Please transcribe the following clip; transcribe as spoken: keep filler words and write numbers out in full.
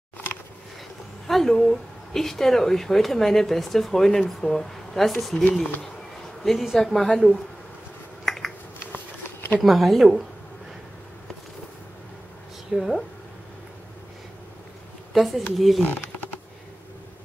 Hallo, ich stelle euch heute meine beste Freundin vor. Das ist Lilly. Lilly, sag mal Hallo. Sag mal Hallo. Ja. Das ist Lilly.